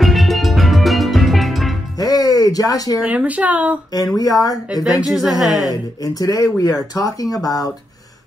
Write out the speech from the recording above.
Hey, Josh here. And Michelle. And we are Adventures Ahead. And today we are talking about